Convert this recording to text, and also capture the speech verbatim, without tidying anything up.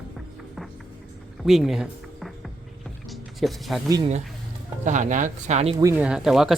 วิ่งเนี่ยฮะ เสียบสายชาร์จวิ่งนะ สถานะชาร์จนี่วิ่งนะฮะแต่ว่ากระ